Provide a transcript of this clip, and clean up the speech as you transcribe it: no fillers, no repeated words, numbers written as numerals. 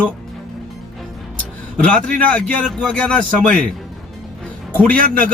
રાત્રિના 11 વાગ્યાના સમયે ખોડિયાર નગર.